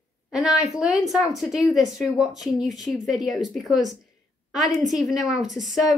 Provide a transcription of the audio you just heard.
And I've learned how to do this through watching YouTube videos because I didn't even know how to sew.